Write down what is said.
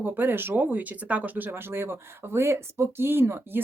Пережовуючи, це також дуже важливо, ви спокійно їсте.